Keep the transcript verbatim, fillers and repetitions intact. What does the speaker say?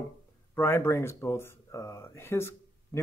Brian brings both uh, his new